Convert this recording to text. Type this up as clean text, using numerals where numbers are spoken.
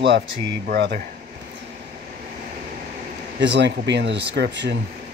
Love to you, brother. His link will be in the description.